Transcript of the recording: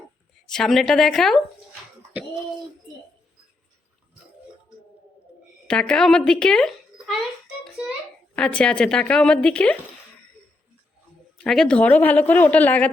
সামনেটা দেখাও। তাকাও আমার দিকে। আচ্ছা আচ্ছা, তাকাও আমার দিকে। আগে ধরো ভালো করে, ওটা লাগাতে।